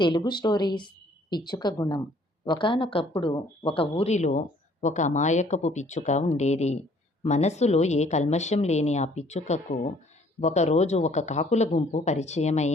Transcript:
Telugu stories పిచ్చుక గుణం. ఒకానొకప్పుడు ఒక ఊరిలో ఒక అమాయకపు పిచ్చుక ఉండేది. మనస్సులో ఏ కల్మషం లేని ఆ పిచ్చుకకు ఒకరోజు ఒక కాకుల గుంపు పరిచయమైంది.